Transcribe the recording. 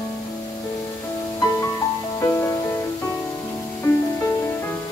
(no speech)